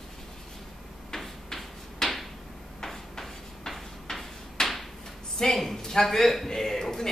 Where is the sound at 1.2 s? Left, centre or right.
Centre.